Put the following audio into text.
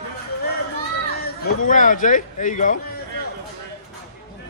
Move around, Jay. There you go.